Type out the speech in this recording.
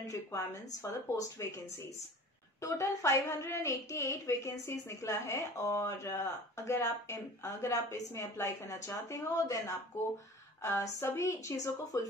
Requirements for the post vacancies. Total 588 vacancies निकला है और अगर आप इसमें अप्लाई करना चाहते हो then आपको सभी चीज़ों को फुल।